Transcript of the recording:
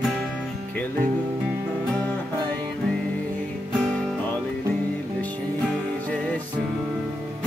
Khelu haire, alili leshi Jesu.